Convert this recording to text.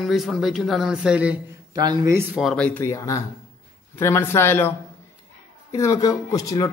Inverse 1/2 എന്താണെന്ന് മനസ്സിലായില്ലേ? Tan inverse 4/3 ആണ്. ഇത്രയും മനസ്സിലായല്ലോ. ഇനി നമുക്ക് ക്വസ്റ്റ്യനിലോട്ട്.